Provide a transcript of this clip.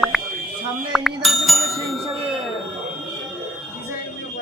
সামনে ঈদ আছে বলে সেই হিসাবে ডিজাইনগুলো।